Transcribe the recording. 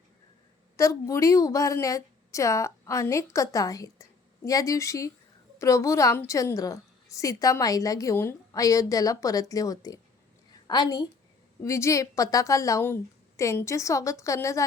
तर गुढी उभारण्याच्या अनेक कथा आहेत. या दिवशी प्रभू रामचंद्र सीतामाईला घेऊन अयोध्येला परतले होते आणि विजय पताका लावून त्यांचे स्वागत करण्यात आले.